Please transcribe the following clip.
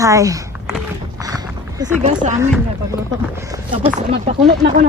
Hi. Kasi gas sa amin, may pagluto. Tapos magpakulo na ko ng